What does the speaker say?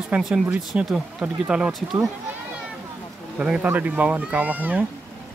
Suspension bridge-nya tuh. Tadi kita lewat situ. Sekarang kita ada di bawah di kawahnya.